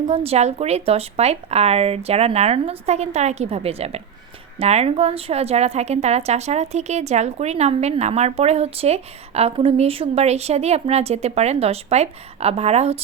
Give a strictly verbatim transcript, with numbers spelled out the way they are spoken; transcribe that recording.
নারায়ণগঞ্জ জালকুড়ি দশ পাইপ। আর যারা নারায়ণগঞ্জ থাকেন তারা কিভাবে যাবেন? নারায়ণগঞ্জ যারা থাকেন তারা চাষাড়া থেকে জালকুড়ি নামবেন, নামার পরে হচ্ছে কোনো মিশুক বা রিক্সা দিয়ে আপনারা যেতে পারেন দশ পাইপ। ভাড়া হচ্ছে।